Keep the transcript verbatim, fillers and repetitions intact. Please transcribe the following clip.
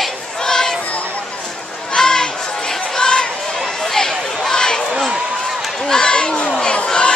Six, four, five, six, four, six,